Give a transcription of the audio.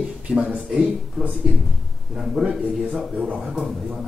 B-A 플러스 1 이라는 거를 얘기해서 외우라고 할 겁니다. 이건.